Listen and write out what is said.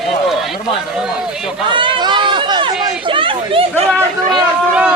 Нормально, нормально. Все, хорош. Давай, давай, давай!